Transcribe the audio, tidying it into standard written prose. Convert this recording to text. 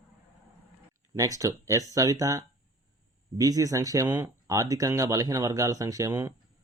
Next yes Savitha, BC సంక్షేమం, ఆర్థికంగా బలహీన వర్గాల సంక్షేమం.